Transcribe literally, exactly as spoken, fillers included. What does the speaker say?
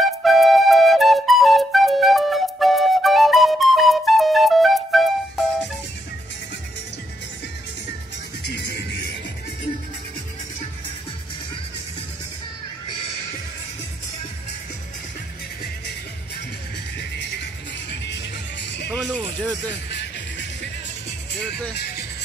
Tómelo, llévete. Llévete.